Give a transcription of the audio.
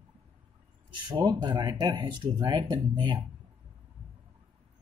So the writer has to write the name.